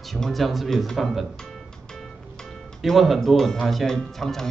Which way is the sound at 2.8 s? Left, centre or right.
Centre.